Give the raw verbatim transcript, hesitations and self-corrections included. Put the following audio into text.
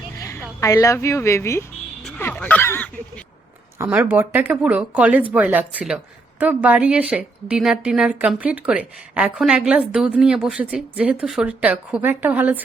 I love you baby. আমার বরটাকে পুরো college বয় লাগছিল। তো বাড়ি এসে ডিনার টিনার কমপ্লিট করে এখন এক গ্লাস দুধ নিয়ে বসেছি, যেহেতু শরীরটা খুব একটা ভালো।